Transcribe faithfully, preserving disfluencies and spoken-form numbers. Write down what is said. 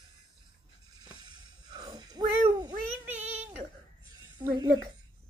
We're winning! Wait, look.